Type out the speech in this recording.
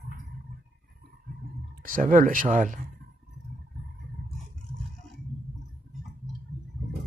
بسبب الأشغال.